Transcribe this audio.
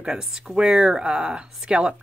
I've got a square scallop.